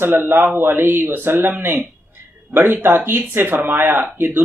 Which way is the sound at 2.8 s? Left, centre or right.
Right.